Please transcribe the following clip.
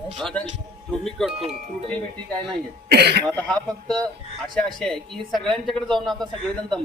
हा, ठीक. मी करतो. त्रुटी बिटी काय नाहीये. आता हा फक्त अशा अशा आहे की हे सगळ्यांच्याकडे जाऊन आता सगळेजण.